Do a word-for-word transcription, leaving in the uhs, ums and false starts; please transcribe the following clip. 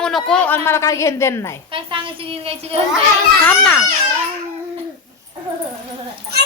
नको आणि मला काय घेणं देणं नाही. काय सांगायची गिरगायची गरज नाही. थांब ना.